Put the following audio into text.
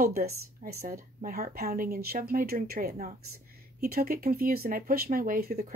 "Hold this," I said, my heart pounding, and shoved my drink tray at Knox. He took it confused, and I pushed my way through the